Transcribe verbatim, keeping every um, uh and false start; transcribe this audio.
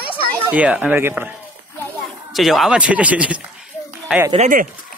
Iya, ambil kiper. Jauh amat. Ayo, coba deh.